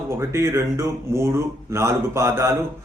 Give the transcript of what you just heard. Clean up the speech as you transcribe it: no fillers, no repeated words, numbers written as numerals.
1, 2, 3, 4 పాదాలు.